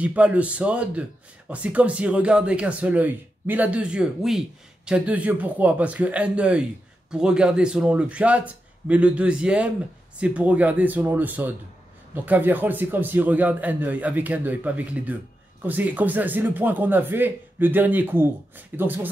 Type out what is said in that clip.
Pas le sod, c'est comme s'il regarde avec un seul œil. Mais il a deux yeux, oui. Tu as deux yeux, pourquoi? Parce qu'un œil pour regarder selon le pshat, mais le deuxième, c'est pour regarder selon le sod. Donc Kaviachol, c'est comme s'il regarde un œil, avec un œil, pas avec les deux. Comme ça, c'est le point qu'on a fait le dernier cours. Et donc c'est pour ça.